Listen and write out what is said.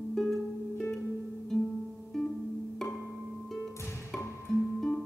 (no speech)